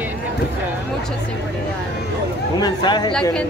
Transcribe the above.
Mucha seguridad. Un mensaje. La gente.